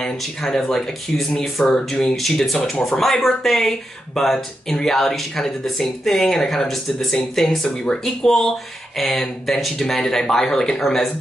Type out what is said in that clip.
And she kind of like accused me for doing, she did so much more for my birthday, but in reality she kind of did the same thing and I kind of just did the same thing, so we were equal. And then she demanded I buy her like an Hermès